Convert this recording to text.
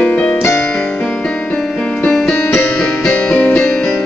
(no speech)